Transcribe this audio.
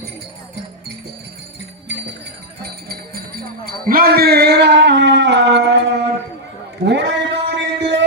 நந்து நான் உனை பணிந்து.